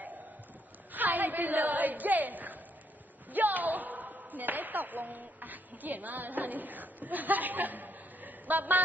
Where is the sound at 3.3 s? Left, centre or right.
Right.